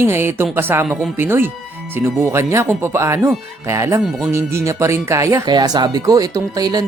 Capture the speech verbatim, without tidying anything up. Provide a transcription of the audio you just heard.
Ay itong kasama kong Pinoy. Sinubukan niya kung papaano, kaya lang mukhang hindi niya pa rin kaya. Kaya sabi ko, itong Thailand.